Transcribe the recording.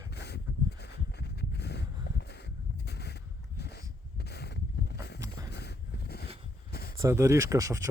Це доріжка, що вчора.